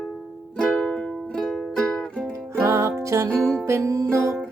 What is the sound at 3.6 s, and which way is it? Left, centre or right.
Music, right.